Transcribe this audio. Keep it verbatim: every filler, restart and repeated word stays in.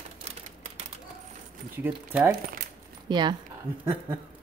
Did you get the tag? Yeah.